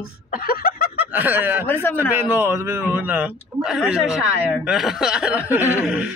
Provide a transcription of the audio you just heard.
Bilisan mo na. Sabihin mo muna. Worcestershire.